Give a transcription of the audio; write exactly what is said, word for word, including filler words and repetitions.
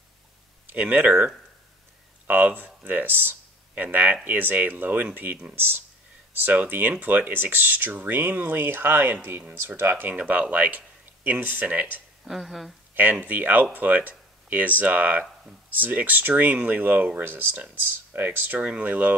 emitter of this, and that is a low impedance. So the input is extremely high impedance. We're talking about like infinite. Mm-hmm. And the output is uh, extremely low resistance, extremely low.